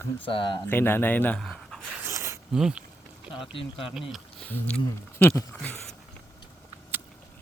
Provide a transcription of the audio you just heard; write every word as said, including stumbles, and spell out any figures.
Sa ano, Kay nanay na. Hmm. Sa atin karne.